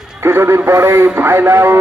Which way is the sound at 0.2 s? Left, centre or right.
Right.